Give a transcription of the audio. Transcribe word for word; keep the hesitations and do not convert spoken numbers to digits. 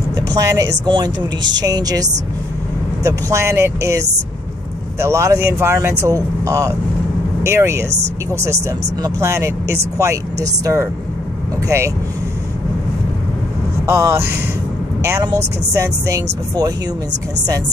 The planet is going through these changes. The planet is, a lot of the environmental uh, areas, ecosystems on the planet is quite disturbed, okay? Uh, animals can sense things before humans can sense.